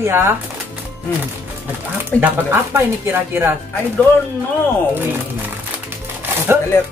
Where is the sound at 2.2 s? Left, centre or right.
Right.